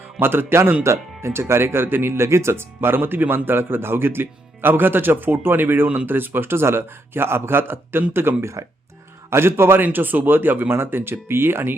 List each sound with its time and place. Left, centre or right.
0.2 s speech: right